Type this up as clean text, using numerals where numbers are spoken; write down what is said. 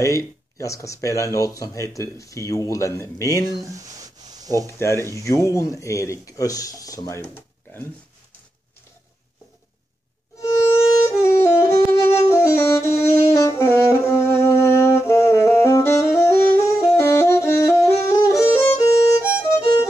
Hej, jag ska spela en låt som heter Fiolen min och det är Jon Erik Öst som har gjort den.